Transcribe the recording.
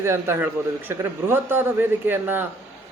ಅಂತ ಹೇಳ್ಬೋದು ವೀಕ್ಷಕರೇ. ಬೃಹತ್ತಾದ ವೇದಿಕೆಯನ್ನ.